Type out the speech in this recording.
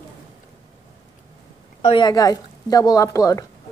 Oh yeah, guys, double upload.